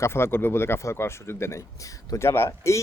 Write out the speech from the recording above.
কাফালা করবে বলে কাফালা করার সুযোগ দেয় নাই। তো যারা এই